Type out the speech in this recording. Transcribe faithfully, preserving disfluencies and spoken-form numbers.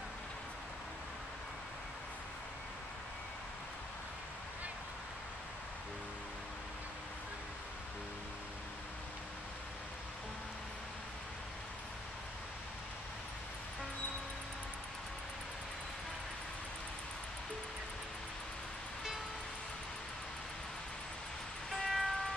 (no speech)